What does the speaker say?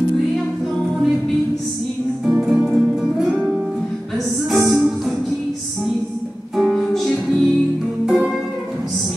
Jak tóny písní, bez smutku tísní, všedních dnů.